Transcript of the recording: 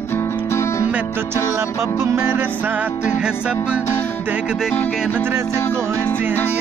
मैं तो चला पब, मेरे साथ है सब, देख देख के नजरे से कोई से है।